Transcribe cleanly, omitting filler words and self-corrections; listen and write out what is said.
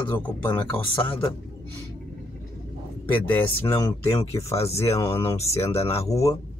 Ocupando a calçada. O pedestre não tem o que fazer a não ser andar na rua.